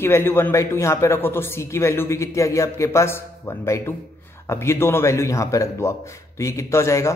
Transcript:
की वैल्यू 1/2 यहाँ पे रखो तो सी की वैल्यू भी कितनी आ गई आपके पास 1/2। अब ये दोनों वैल्यू यहाँ पे रख दो आप, तो ये कितना हो जाएगा?